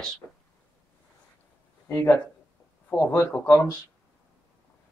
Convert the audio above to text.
Here you got four vertical columns.